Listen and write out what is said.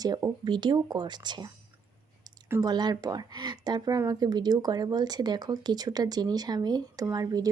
যে ও ভিডিও করছে বলার পর তারপর আমাকে ভিডিও করে বলছে, দেখো কিছুটা জিনিস আমি তোমার ভিডিও।